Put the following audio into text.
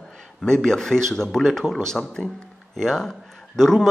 Maybe a face with a bullet hole or something. Yeah. The rumor.